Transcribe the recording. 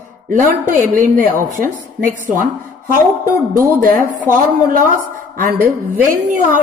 Learn to eliminate the options. Next one, how to do the formulas and when you have.